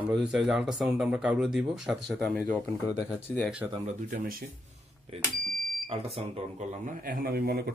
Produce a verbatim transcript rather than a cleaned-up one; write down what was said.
আমরা যদি চাই যে আল্ট্রাসাউন্ড আমরা কাউরে দিব, সাথে সাথে আমি এই যে ওপেন করে দেখাচ্ছি যে একসাথে আমরা দুইটা মেশিন, এই যে আল্ট্রাসাউন্ড অন করলাম না। এখন আমি মনে করছি।